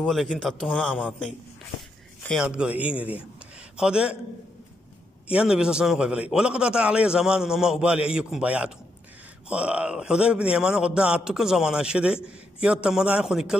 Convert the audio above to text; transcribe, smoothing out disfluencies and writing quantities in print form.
Lekin tattú hono amanot nai. Héyanot gore, ín eriya. Hóde, yián Nobi sallallahu alaihi wasallam hoi félaiye. ولقد أتى علي زمان وما أبالي أيكم بايعت. Huzaifa bin Yaman hoódde, añáttu ekkán zomana aiccé de, yóttar mazé añí honikka